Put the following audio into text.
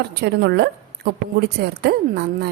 കുറച്ചൊരു നുള്ള് ഉപ്പും കൂടി ചേർത്ത് നന്നായി.